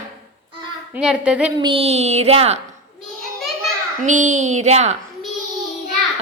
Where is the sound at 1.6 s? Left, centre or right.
Right.